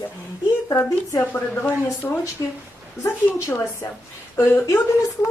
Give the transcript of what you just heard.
І традиція передавання сорочки закінчилася. І один із